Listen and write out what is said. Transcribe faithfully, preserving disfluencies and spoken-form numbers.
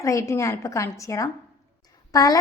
Rate ഞാനിപ്പോൾ കാണിച്ചു തരാം. പല.